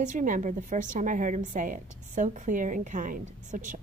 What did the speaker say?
Always remember the first time I heard him say it, so clear and kind, so.